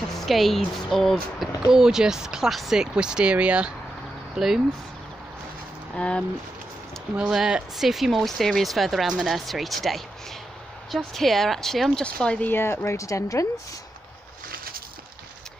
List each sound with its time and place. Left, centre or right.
0.1 s speech: centre
1.7 s speech: centre
4.4 s speech: centre
5.9 s speech: centre
7.2 s speech: centre
12.0 s speech: centre
12.4 s speech: left